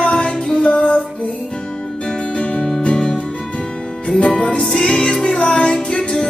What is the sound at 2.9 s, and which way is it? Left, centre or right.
Music, left.